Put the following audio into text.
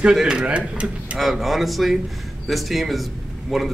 Good thing, right? Honestly, this team is one of the